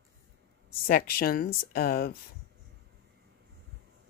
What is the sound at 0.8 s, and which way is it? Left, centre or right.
Speech, left.